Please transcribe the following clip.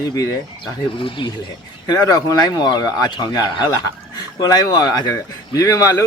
ရေးပေးတယ်ဒါတွေဘယ်လိုသိရလဲခင်ဗျားတို့ခွန်လိုင်းမော်ကအာချောင်ကြတာဟုတ်လား။ခွန်လိုင်းမော်ကအာချောင်မြေပြင်မှာ။